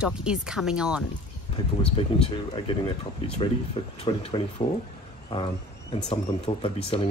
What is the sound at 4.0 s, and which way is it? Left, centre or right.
Speech, centre.